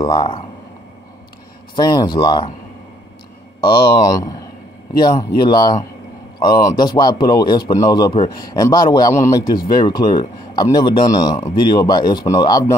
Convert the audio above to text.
Lie. Fans lie. Yeah, you lie. That's why I put old Espinoza up here. And by the way, I want to make this very clear. I've never done a video about Espinoza. I've done